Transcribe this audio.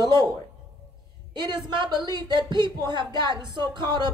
The Lord. It is my belief that people have gotten so caught up